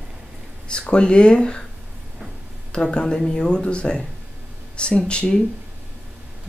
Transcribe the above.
Escolher, trocando em miúdos, é sentir.